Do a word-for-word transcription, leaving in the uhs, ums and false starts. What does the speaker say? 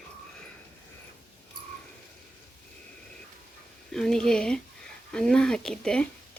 ಅವನಿಗೆ ಅನ್ನ ಹಾಕಿದ್ದೆ.